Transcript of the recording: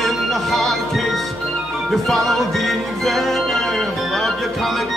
In the hard case, you follow the example of your comic.